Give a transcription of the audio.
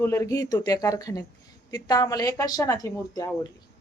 घेतो त्या कारखान्यात, तिथं आम्हाला एका क्षणात ही मूर्ती आवडली.